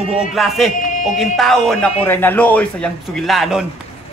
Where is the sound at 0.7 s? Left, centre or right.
Left.